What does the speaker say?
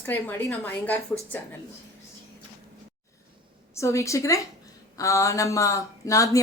Subscribe ಮಾಡಿ ನಮ್ಮ Iyengar foods channel. So ವೀಕ್ಷಕರೇ, ನಮ್ಮ ನಾದ್ನಿ.